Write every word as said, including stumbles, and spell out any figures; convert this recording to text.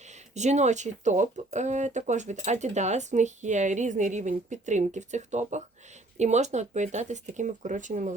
Жіночий топ, е, також від Adidas, в них є різний рівень підтримки в цих топах, і можна от поєднати з такими вкороченими.